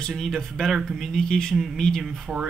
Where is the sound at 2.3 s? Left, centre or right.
Centre.